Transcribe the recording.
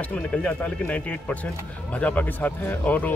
में निकल जाता है, लेकिन 98% भाजपा के साथ है। और।